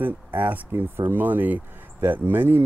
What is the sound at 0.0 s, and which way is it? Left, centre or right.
Speech, right.